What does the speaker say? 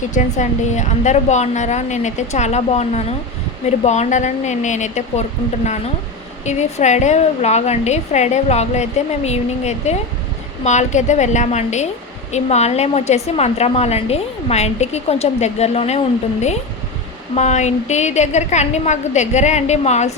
Kitchens అండి. అందరూ బాగున్నారా? నేనైతే చాలా బాగున్నాను. మీరు బాగుండాలని నేనైతే కోరుకుంటున్నాను. ఇది ఫ్రైడే వ్లాగ్ అండి. ఫ్రైడే వ్లాగ్లో అయితే మేము ఈవినింగ్ అయితే మాల్కి అయితే వెళ్ళామండి. ఈ మాల్ నేమ్ వచ్చేసి మంత్రా మాల్ అండి. మా ఇంటికి కొంచెం దగ్గరలోనే ఉంటుంది. మా ఇంటి దగ్గరకు అన్నీ మాకు దగ్గరే అండి మాల్స్.